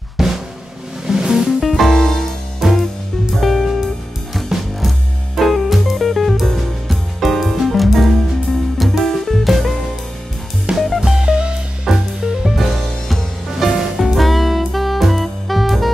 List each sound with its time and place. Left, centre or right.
0.2 s drum: centre
1.0 s music: centre
1.6 s music: centre
2.6 s music: centre
11.0 s music: centre
11.9 s music: centre